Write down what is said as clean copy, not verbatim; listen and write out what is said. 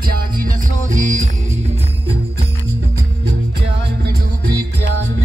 जागी न सोही, प्यार में डूबी प्यार।